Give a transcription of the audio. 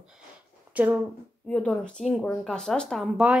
Eu dorm singur în casa asta, am baie.